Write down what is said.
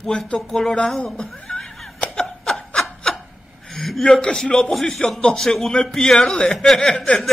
Puesto colorado. Y es que si la oposición no se une, pierde.